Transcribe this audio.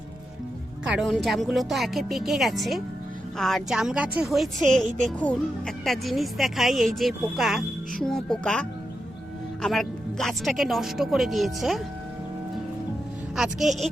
কারণ জামগুলো তো একে পেকে গেছে। আর জাম গাছে হয়েছে, এই দেখুন একটা জিনিস দেখাই, এই যে পোকা, শুঁয়ো পোকা আমার গাছটাকে নষ্ট করে দিয়েছে। আজকে।